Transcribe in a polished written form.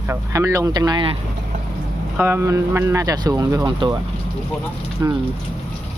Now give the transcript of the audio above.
ครับ ให้มันลงจักหน่อยนะ เพราะว่ามันน่าจะสูงอยู่ของตัว สูงโพดเนาะ